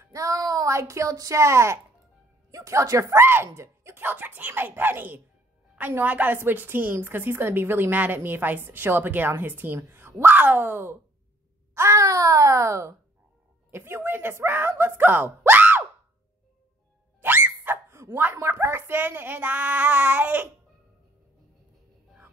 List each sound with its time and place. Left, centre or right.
0.1 s a sound: right
0.7 s speech: right
3.9 s a woman's voice: right
9.8 s a sound: right
10.2 s a woman's voice: right
11.7 s speech: right
13.7 s a woman's voice: right
17.2 s music: right
17.8 s bow-wow: right
18.6 s a child's voice: right